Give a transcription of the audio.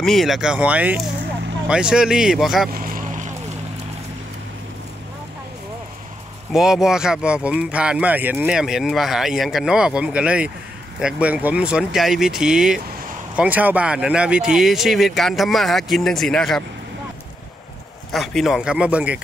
มีแล้วก็หอยเชอรี่บ่ครับ บ่ครับ บ่ ผมผ่านมาเห็น แนมเห็นว่าหาอีหยังกันน้อ ผมก็เลยอยากเบิ่ง ผมสนใจวิถีของชาวบ้านนะ วิถีชีวิตการทำมาหากินจังซี่นะครับ อ้าว พี่น้องครับ มาเบิ่งใ